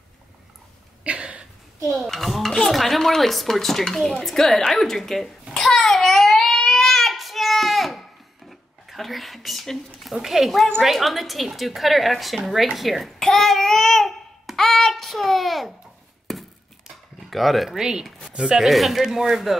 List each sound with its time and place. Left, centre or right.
1.0 s a sound: right
2.1 s a woman's voice: centre
4.7 s babbling: centre
8.5 s a sound: centre
9.9 s a woman's voice: centre
12.7 s child singing: centre
14.6 s a sound: centre
17.3 s speech: centre
17.6 s speech: centre
18.7 s a woman's voice: centre